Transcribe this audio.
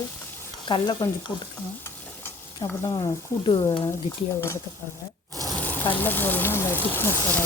கடல கொஞ்சம் போட்டுக்கலாம். அப்போ தான் கூட்டு கெட்டியாக வர்றதுக்காக. கடல போடலைன்னா அந்த திக்னஸ் வராது.